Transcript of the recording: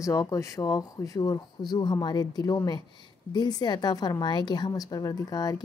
ज़ौक़ और शौक़, खुशू और खुज़ू हमारे दिलों में दिल से अता फ़रमाए कि हम उस परवरदिगार की।